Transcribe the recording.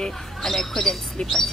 And I couldn't sleep until.